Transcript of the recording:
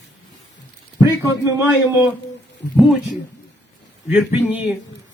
Приклад ми маємо в Бучі, в Ірпіні.